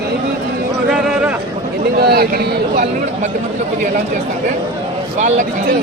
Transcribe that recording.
వాళ్ళు కూడా మధ్య మధ్యలో కొద్దిగా ఎలా చేస్తారంటే వాళ్ళకి.